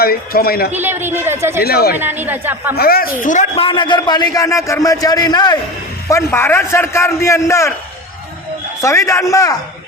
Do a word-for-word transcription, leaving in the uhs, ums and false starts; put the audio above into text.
આવી છ મહિના. ડિલિવરીની રજા છે, છ ડિલિવરી. મહિનાની રજા આપવામાં આવી. હવે સુરત મહાનગરપાલિકાના કર્મચારી નહીં પણ ભારત સરકારની અંદર સંવિધાનમાં.